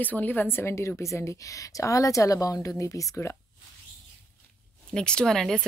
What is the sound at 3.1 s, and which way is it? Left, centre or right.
Speech, left.